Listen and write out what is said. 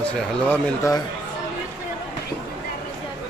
से हलवा मिलता है।